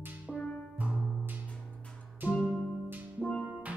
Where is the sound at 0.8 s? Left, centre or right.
Right.